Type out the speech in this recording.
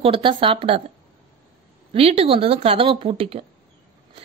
கொடுத்தா சாப்பிடாத. வீட்டுக்கு வந்ததும் கதவை பூட்டிக்கும்.